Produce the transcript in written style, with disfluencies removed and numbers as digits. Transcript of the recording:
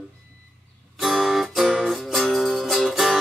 (no speech)